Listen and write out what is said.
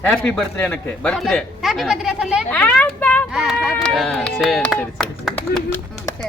Happy birthday எனக்கு birthday. Happy birthday சொல்லு. சரி சரி சரி சரி. சரி.